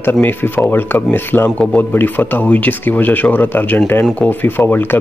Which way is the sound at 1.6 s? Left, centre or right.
Left.